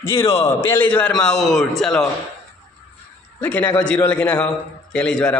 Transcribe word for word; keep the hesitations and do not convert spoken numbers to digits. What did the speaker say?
Zero. પહેલી જ વારમાં આઉટ. ચાલો, લખી નાખો, જીરો લખી નાખો, પહેલી જ વાર.